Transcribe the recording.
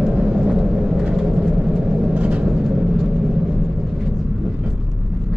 (no speech)